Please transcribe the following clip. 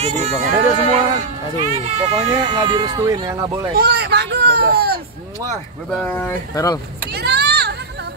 Dadah semua. Aduh. Pokoknya nggak direstuin ya, nggak boleh. Boleh, bagus. Muah, bye bye. Feral.